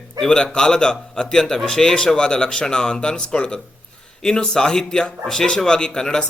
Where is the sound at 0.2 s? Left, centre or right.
Centre.